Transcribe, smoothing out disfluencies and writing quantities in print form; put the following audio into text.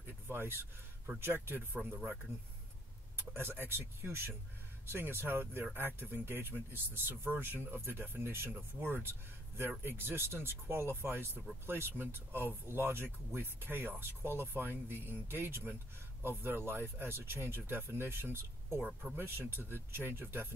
Advice projected from the record as execution, seeing as how their active engagement is the subversion of the definition of words, their existence qualifies the replacement of logic with chaos, qualifying the engagement of their life as a change of definitions or a permission to the change of definitions.